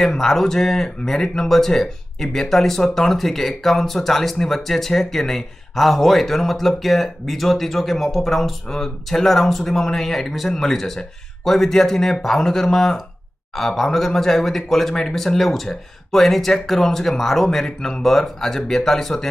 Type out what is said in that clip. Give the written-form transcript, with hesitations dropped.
મારું જે merit number છે એ 4203થી કે 5140ની વચ્ચે છે કે નહીં. હા હોય તો એનો મતલબ કે બીજો, ત્રીજો કે મોપઅપ રાઉન્ડ, છેલ્લા રાઉન્ડ સુધીમાં મને અહીંયા એડમિશન મળી જશે. કોઈ વિદ્યાર્થીને ભાવનગરમાં જે આયુર્વેદિક કોલેજમાં એડમિશન લેવું છે તો એની ચેક કરવાનું છે કે મારો મેરિટ નંબર આજે 4200.